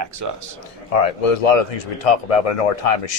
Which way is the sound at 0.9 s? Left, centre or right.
Left.